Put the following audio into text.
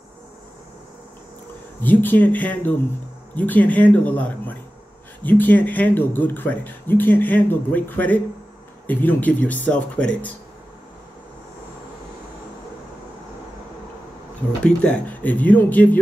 You can't handle a lot of money. You can't handle good credit. You can't handle great credit if you don't give yourself credit. I'll repeat that. If you don't give